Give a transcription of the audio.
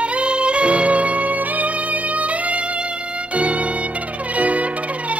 (no speech)